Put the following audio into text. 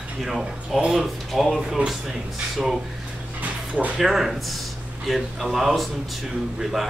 You know, all of those things. So for parents, it allows them to relax.